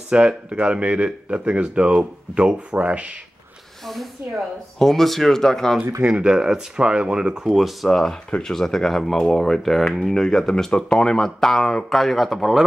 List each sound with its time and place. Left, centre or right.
0.1 s speech: centre
3.8 s speech: centre
6.0 s speech: right
6.3 s speech: centre
7.5 s speech: centre